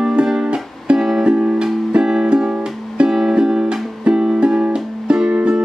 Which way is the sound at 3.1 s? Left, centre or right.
Centre.